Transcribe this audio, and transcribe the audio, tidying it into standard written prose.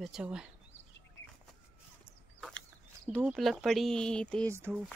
बचा हुआ है। धूप लग पड़ी, तेज धूप।